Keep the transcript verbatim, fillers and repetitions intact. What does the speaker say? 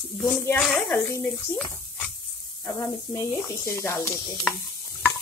भुन गया है हल्दी मिर्ची। अब हम इसमें ये पीसेस डाल देते हैं।